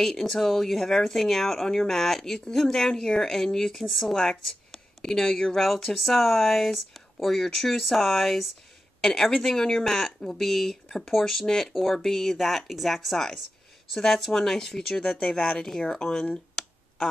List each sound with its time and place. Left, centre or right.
0.0 s speech: centre
3.7 s speech: centre
9.8 s speech: centre
15.1 s speech: left